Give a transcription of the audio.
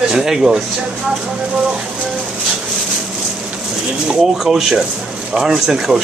And egg rolls. All kosher, 100% kosher.